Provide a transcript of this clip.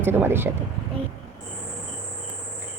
তোমাদের সাথে।